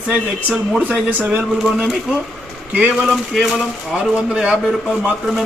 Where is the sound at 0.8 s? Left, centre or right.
Right.